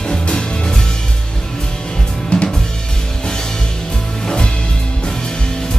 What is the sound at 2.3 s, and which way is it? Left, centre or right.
Drum kit, left.